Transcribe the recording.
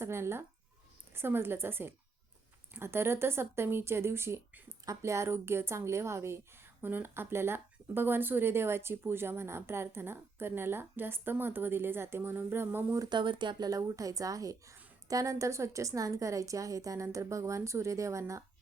सगळ्यांना समजलंच असेल. आता रथसप्तमीच्या दिवशी आपले आरोग्य चांगले व्हावे म्हणून आपल्याला भगवान सूर्यदेवाची पूजा म्हणा, प्रार्थना करण्याला जास्त महत्त्व दिले जाते. म्हणून ब्रह्ममुहूर्तावरती आपल्याला उठायचं आहे. त्यानंतर स्वच्छ स्नान करायचे आहे. त्यानंतर भगवान सूर्यदेवांना.